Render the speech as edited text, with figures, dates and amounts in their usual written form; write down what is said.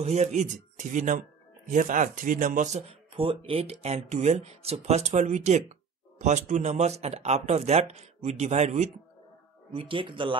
Here are three numbers 4, 8 and 12. So first of all we take first two numbers and after that we divide with, we take the